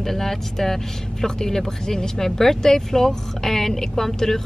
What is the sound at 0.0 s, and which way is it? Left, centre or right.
Speech, centre.